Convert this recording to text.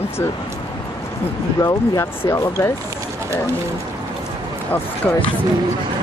To Rome, you have to see all of this, and of course see.